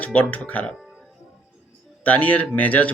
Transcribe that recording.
বড্ড খারাপ। তানিয়ার মেজাজ।